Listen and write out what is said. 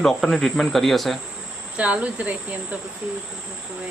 ડૉક્ટરની ટ્રીટમેન્ટ કરી હશે? ચાલુ જ રહી એમ તો પછી.